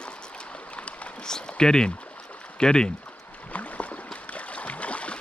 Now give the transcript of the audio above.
Get in. Get in.